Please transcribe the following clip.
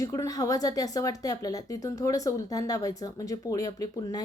जिकडून हवा जाते असं वाटतंय आपल्याला तिथून थोडंसं उलथान दाबायचं, म्हणजे पोळी आपली पुन्हा.